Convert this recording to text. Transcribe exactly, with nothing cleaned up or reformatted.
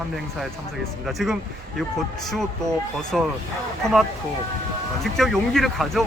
판매 행사에 참석했습니다. 지금 이 고추 또 버섯, 토마토 어, 직접 용기를 가져.